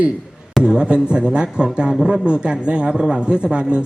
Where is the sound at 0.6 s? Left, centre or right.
Right.